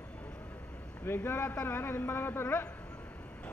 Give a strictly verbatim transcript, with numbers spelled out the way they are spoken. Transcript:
నువ్వు ఎగ్జామ్ రాస్తాను అయినా నిమ్మలంగా.